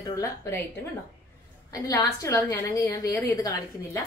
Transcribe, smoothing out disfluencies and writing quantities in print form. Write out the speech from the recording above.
ഒരു ഐറ്റം കണ്ടോ. അതിന്റെ ലാസ്റ്റ് കളർ ഞാൻ വേറെ ചെയ്ത് കാണിക്കുന്നില്ല.